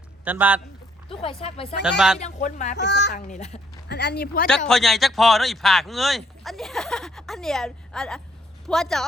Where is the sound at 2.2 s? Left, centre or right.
Left.